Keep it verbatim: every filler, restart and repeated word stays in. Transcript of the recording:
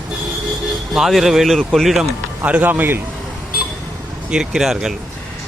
மாதிரவேலூர் கொள்ளிடம் அருகாமையில் இருக்கிறார்கள்.